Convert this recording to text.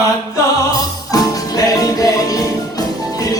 Very very.